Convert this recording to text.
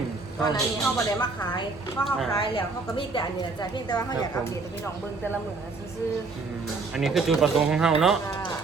ก่อนหน้านี้เฮาบ่ได้มาขายพอเฮาขายแล้วเฮาก็มีแต่อันนี้แหละจ้ะเพียงแต่ว่าเฮาอยากอัปเดตให้พี่น้องเบิ่งแต่ละมื้อซื่อ อันนี้คือจุดประสงค์ของเฮาเนาะ ๆค่ะ